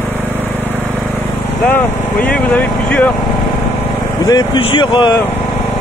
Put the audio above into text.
Là, vous voyez, vous avez plusieurs.